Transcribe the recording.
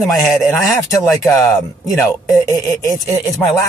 In my head, and I have to like, you know, it's my last.